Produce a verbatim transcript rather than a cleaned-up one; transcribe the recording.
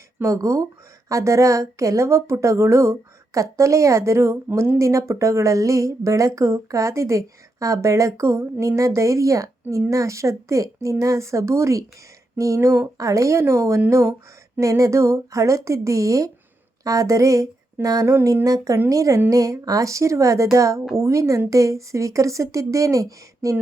ಮಗು, ಅದರ ಕೆಲವು ಪುಟಗಳು ಕತ್ತಲೆಯಾದರೂ ಮುಂದಿನ ಪುಟಗಳಲ್ಲಿ ಬೆಳಕು ಕಾದಿದೆ. ಆ ಬೆಳಕು ನಿನ್ನ ಧೈರ್ಯ, ನಿನ್ನ ಶ್ರದ್ಧೆ, ನಿನ್ನ ಸಬೂರಿ. ನೀನು ಹಳೆಯ ನೋವನ್ನು ನೆನೆದು ಅಳುತ್ತಿದ್ದೀಯೆ, ಆದರೆ ನಾನು ನಿನ್ನ ಕಣ್ಣೀರನ್ನೇ ಆಶೀರ್ವಾದದ ಹೂವಿನಂತೆ ಸ್ವೀಕರಿಸುತ್ತಿದ್ದೇನೆ. ನಿನ್ನ.